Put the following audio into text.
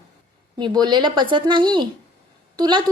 मी बोललेलं पचत नाही तुला.